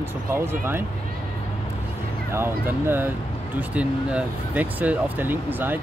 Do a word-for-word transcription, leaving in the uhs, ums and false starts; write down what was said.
Zur Pause rein. Ja, und dann äh, durch den äh, Wechsel auf der linken Seite.